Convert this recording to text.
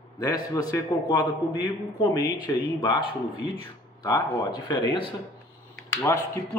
Né? Se você concorda comigo, comente aí embaixo no vídeo, tá? Ó, a diferença. Eu acho que por